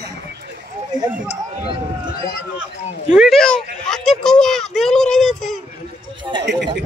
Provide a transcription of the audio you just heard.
Video Aqib कौवा देवलूर।